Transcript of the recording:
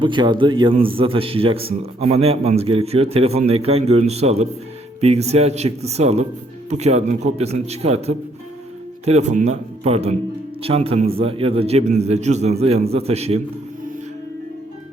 Bu kağıdı yanınızda taşıyacaksınız. Ama ne yapmanız gerekiyor? Telefonun ekran görüntüsü alıp, bilgisayar çıktısı alıp, bu kağıdın kopyasını çıkartıp telefonuna, pardon, çantanızda ya da cebinizde, cüzdanınızda yanınızda taşıyın.